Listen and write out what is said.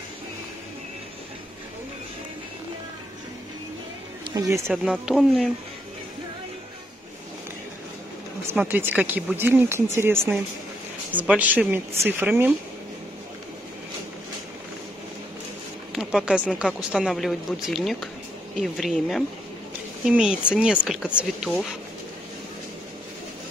Есть однотонные. Смотрите, какие будильники интересные. С большими цифрами. Показано, как устанавливать будильник и время. Имеется несколько цветов.